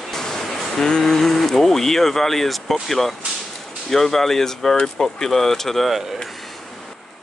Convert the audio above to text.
Oh, Yeo Valley is popular. Yeo Valley is very popular today.